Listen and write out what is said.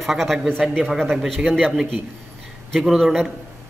ফাঁকা থাকবে, সাইড দিয়ে ফাঁকা থাকবে, সেখান দিয়ে আপনি কি যে কোনো ধরনের।